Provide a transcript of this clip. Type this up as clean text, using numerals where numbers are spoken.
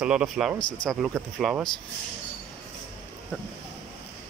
A lot of flowers. Let's have a look at the flowers.